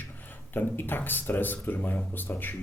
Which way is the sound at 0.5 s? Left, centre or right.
Left.